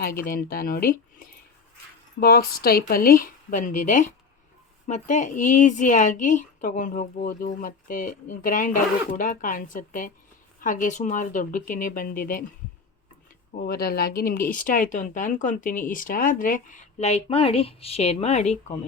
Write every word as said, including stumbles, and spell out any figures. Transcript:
ಆಗಿದೆ ಅಂತ ನೋಡಿ. ಬಾಕ್ಸ್ ಟೈಪಲ್ಲಿ ಬಂದಿದೆ ಮತ್ತು ಈಸಿಯಾಗಿ ತೊಗೊಂಡು ಹೋಗ್ಬೋದು ಮತ್ತು ಗ್ರ್ಯಾಂಡಾಗೂ ಕೂಡ ಕಾಣಿಸುತ್ತೆ. ಹಾಗೆ ಸುಮಾರು ದೊಡ್ಡಕ್ಕೇ ಬಂದಿದೆ. ಓವರಲ್ ಆಗಿ ನಿಮಗೆ ಇಷ್ಟ ಆಯಿತು ಅಂತ ಅಂದ್ಕೊತೀನಿ. ಇಷ್ಟ ಆದರೆ ಲೈಕ್ ಮಾಡಿ, ಶೇರ್ ಮಾಡಿ, ಕಾಮೆಂಟ್.